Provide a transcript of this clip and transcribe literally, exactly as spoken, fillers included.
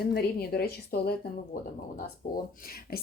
Він на рівні, до речі, з туалетними водами у нас по.